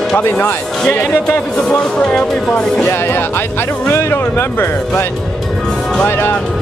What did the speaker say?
Probably not. Yeah, MFF is a blur for everybody. Yeah. I really don't remember, but.